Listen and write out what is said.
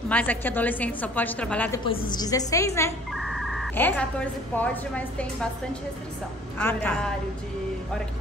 Mas aqui adolescente só pode trabalhar depois dos 16, né? É? 14 pode, mas tem bastante restrição. De horário, de hora que